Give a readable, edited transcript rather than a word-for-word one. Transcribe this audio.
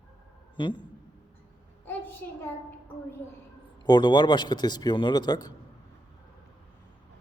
Hı? Hepsini güzel. Orada var başka tespih, onları da tak.